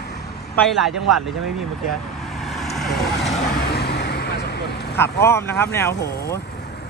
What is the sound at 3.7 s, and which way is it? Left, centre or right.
Vehicle, left.